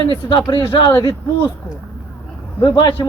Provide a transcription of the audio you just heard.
Сюди приїжджали в відпустку. Ми бачимо.